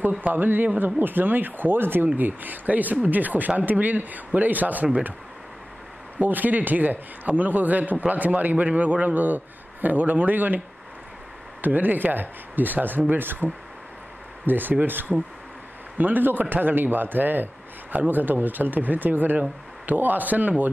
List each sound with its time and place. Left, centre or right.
0.3 s speech: right
2.1 s a man's voice: right
6.1 s a man's voice: right
11.6 s a man's voice: right